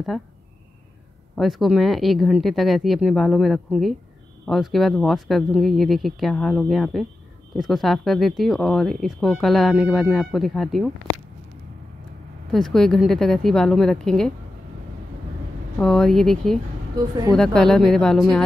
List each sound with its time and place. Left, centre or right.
0.1 s speech: centre
1.3 s speech: centre
12.4 s speech: centre
15.8 s speech: centre
17.0 s speech: centre
17.3 s speech: centre